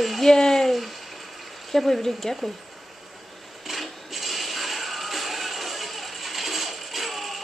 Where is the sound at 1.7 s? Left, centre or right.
Centre.